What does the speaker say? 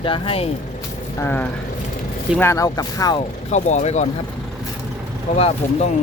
จะให้ ทีมงานเอากับข้าวเข้าบ่อไปก่อนครับ เพราะว่าผมต้อง